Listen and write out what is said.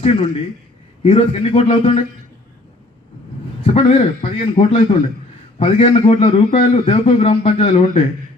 నుండి ఈ రోజుకి ఎన్ని కోట్లు అవుతుండే చెప్పండి మీరే? 15 కోట్లు అవుతుండే. 15 కోట్ల రూపాయలు దేవపూర్ గ్రామ పంచాయతీలో ఉంటే.